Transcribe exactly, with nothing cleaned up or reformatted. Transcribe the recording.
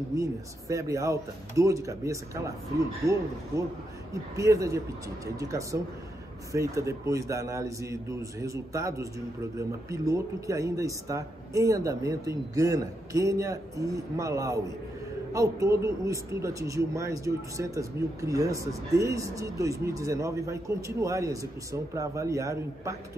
Sanguíneas, febre alta, dor de cabeça, calafrio, dor no corpo e perda de apetite. A indicação feita depois da análise dos resultados de um programa piloto que ainda está em andamento em Gana, Quênia e Malawi. Ao todo, o estudo atingiu mais de oitocentas mil crianças desde dois mil e dezenove e vai continuar em execução para avaliar o impacto.